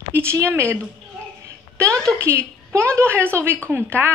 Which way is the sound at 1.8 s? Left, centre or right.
Right.